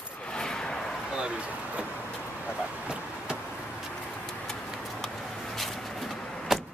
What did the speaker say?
I love you. Bye bye.